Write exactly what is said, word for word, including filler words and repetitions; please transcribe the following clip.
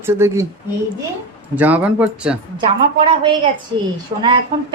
আচ্ছা দেখি। এই যে জামা প্যান্ট পরছে। জামা পরা হয়ে গেছে সোনা এখন।